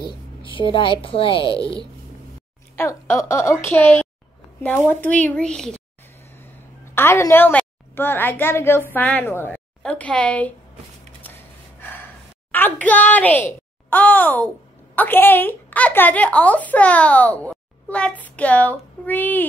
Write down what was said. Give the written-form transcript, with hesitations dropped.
Should I play? Oh, okay. Now what do we read? I don't know, man, but I gotta go find one. Okay. I got it! Oh, okay, I got it also. Let's go read.